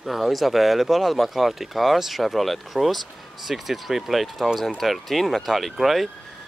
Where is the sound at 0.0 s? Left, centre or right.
Centre.